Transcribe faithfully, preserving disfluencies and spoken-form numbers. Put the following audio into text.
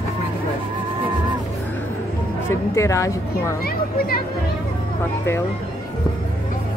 Você interage com a, com a tela.